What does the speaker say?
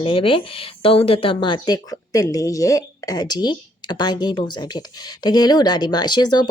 လည်းပဲ3.14ရဲ့အဲဒီအပိုင်းကိန်းပုံစံဖြစ်တယ်။တကယ်လို့ဒါဒီမှာအရှင်းဆုံး။